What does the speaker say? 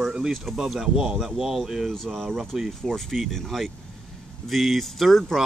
Or at least above that wall. That wall is roughly 4 feet in height. The third problem.